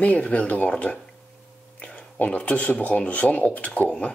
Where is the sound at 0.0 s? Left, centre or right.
Left.